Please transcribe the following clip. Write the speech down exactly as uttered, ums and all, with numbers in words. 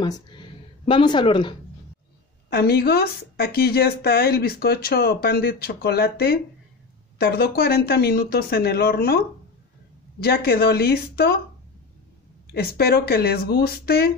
Más. Vamos al horno. Amigos, aquí ya está el bizcocho o pan de chocolate. Tardó cuarenta minutos en el horno. Ya quedó listo. Espero que les guste.